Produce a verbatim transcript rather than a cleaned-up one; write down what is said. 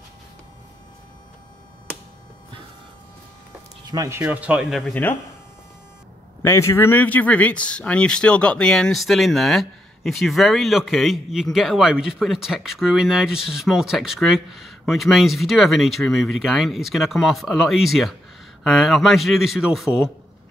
Just make sure I've tightened everything up. Now, if you've removed your rivets and you've still got the ends still in there, if you're very lucky, you can get away with just putting a Tek screw in there, just a small Tek screw, which means if you do ever need to remove it again, it's gonna come off a lot easier. Uh, and I've managed to do this with all four.